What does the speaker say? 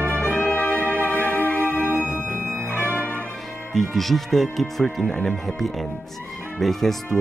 Die Geschichte gipfelt in einem Happy End, welches durch